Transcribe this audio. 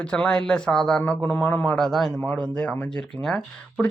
இல்லை, சாதாரண குணமான மாடாக தான் இந்த மாடு வந்து அமைஞ்சிருக்குங்க.